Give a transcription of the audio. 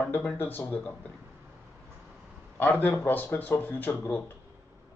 Fundamentals of the company. Are there prospects for future growth?